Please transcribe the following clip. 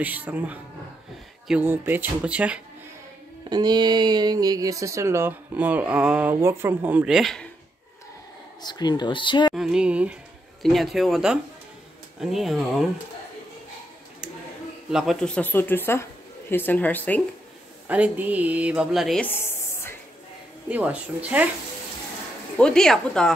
ཚང་མ་སྒེའུ་ཁུང་དཔེ་ཆེན་པོ་བྱས། ཨ་ནི་ངེད་ཀྱི་sister in law མོ་work from home རེད། སི་ཀི་རིན་ཌོར་བྱས། ཨ་ནི་དེ་ཉ་ཐོན་བ་དང་། ཨ་ནི་ལག་པ་བཀྲུ་ས་སོ་བཀྲུ་ས། His and her sink. ཨ་ནི་འདི་བ་བུ་ལ་རེད། འདི་ཝ་ཤ་རུམ་བྱས། འོ་འདི་ཡག་པོ་ད།